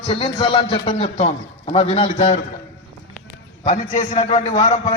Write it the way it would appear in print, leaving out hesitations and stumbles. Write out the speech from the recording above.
చెల్లించాలని చట్టం చెప్తా ఉంది. అమ్మ వినాలి జాగ్రత్తగా. పని చేసినటువంటి వారం.